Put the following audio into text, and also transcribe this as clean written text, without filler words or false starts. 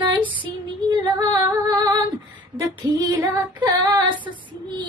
Ay sinilang, dakila ka sa.